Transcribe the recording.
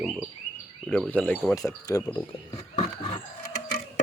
Video பிடிச்சா like, comment, subscribe பண்ணுங்கள்.